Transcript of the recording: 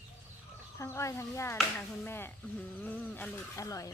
ทั้งอ้อยทั้งหญ้าเลยค่ะคุณแม่อื้อหืออร่อยอร่อย